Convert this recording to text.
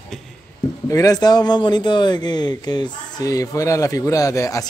Hubiera estado más bonito de que si fuera la figura de así.